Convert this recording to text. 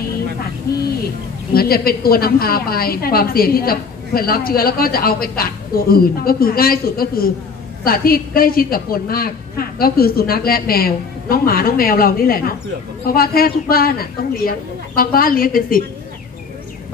สัตว์ที่ เหมือนจะเป็นตัวนำพาไปความเสี่ยงที่จะรับเชื้อแล้วก็จะเอาไปกัดตัวอื่น ก็คือง่ายสุดก็คือสัตว์ที่ใกล้ชิดกับคนมาก ค่ะ ก็คือสุนัขและแมว น้องหมาน้องแมวเรานี่แหละเนาะเพราะว่าแทบทุกบ้านอ่ะต้องเลี้ยงบางบ้านเลี้ยงเป็น10